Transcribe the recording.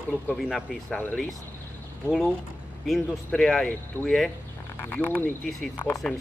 Plukovi napísal list, bulu Industriae Tuae v júni 1800.